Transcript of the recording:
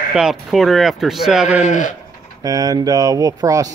About 7:15, and we'll process.